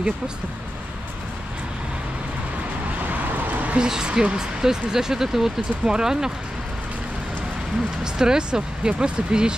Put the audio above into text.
Я просто физически, то есть за счет этого вот этих моральных стрессов я просто физически.